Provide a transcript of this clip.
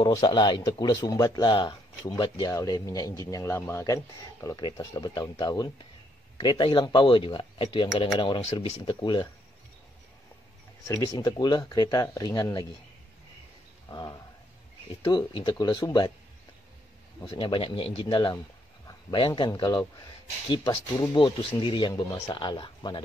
Rosak lah, intercooler sumbat lah. Sumbat dia oleh minyak enjin yang lama kan. Kalau kereta sudah bertahun-tahun, kereta hilang power juga. Itu yang kadang-kadang orang servis intercooler. Servis intercooler, kereta ringan lagi. Itu intercooler sumbat. Maksudnya banyak minyak enjin dalam. Bayangkan kalau kipas turbo tu sendiri yang bermasalah. Mana